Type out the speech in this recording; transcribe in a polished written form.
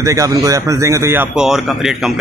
कि आप इनको रेफरेंस देंगे तो ये आपको और रेट कम।